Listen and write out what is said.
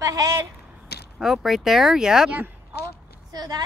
Ahead. Oh, right there. Yep. Yep. Oh, so that.